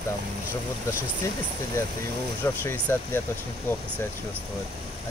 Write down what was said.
Там живут до 60 лет и уже в 60 лет очень плохо себя чувствуют.